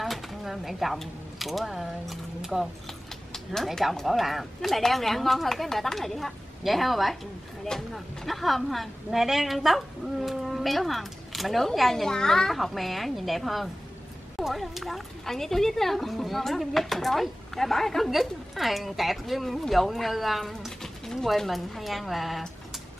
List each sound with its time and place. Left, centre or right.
0.0 s a sound: centre
1.7 s speech: centre
4.0 s speech: centre
7.7 s a child's voice: centre
8.3 s speech: centre
11.9 s a child's voice: centre
12.5 s speech: centre
20.8 s a sound: centre
21.5 s speech: centre